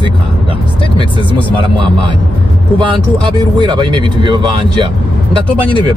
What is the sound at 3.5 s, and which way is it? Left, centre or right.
Speech, centre.